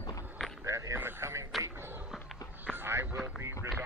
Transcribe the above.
That in the coming weeks, I will be resigning.